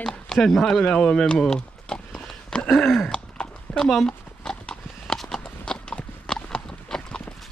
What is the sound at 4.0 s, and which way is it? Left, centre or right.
Clip-clop, centre.